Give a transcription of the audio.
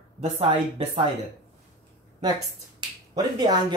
the side beside it. Next, what is the angle?